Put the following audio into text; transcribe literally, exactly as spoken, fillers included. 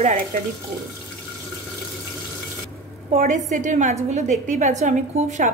আর একটা দিক করো। পরের সেটের মাছগুলো দেখতেই পাচ্ছ আমি খুব।